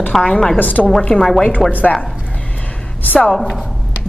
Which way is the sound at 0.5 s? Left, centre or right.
Left.